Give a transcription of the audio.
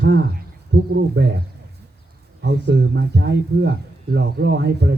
ฆ่าทุกรูปแบบ เอาสื่อมาใช้เพื่อหลอกล่อให้ประ